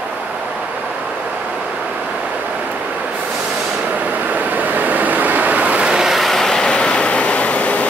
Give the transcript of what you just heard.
(no speech)